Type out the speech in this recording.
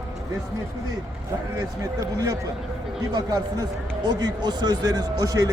Resmiyette değil, gayri resmiyette bunu yapın. Bir bakarsınız o gün o sözleriniz, o şeyler.